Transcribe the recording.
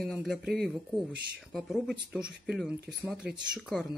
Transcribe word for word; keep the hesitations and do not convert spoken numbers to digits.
Нам для прививок овощи. Попробуйте тоже в пеленке. Смотрите, шикарно.